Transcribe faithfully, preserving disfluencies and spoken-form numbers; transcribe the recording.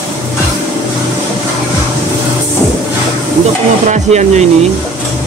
Untuk pengoperasiannya ini.